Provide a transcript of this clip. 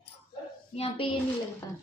यहाँ पे ये नहीं लगता।